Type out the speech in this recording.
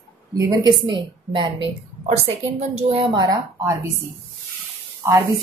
Liver किसमें? Man में। और सेकेंड वन जो है हमारा आरबीसी। आरबीसी।